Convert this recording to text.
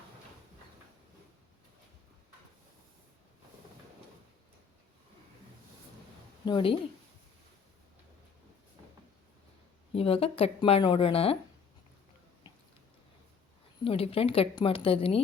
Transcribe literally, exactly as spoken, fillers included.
ನೋಡಿ, ಇವಾಗ ಕಟ್ ಮಾಡಿ ನೋಡೋಣ. ನೋಡಿ ಫ್ರೆಂಡ್, ಕಟ್ ಮಾಡ್ತಾಯಿದ್ದೀನಿ.